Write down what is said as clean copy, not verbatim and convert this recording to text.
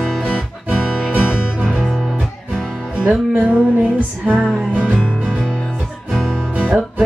The moon is high up.